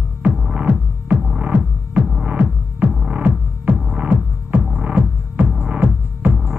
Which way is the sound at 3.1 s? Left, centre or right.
Right.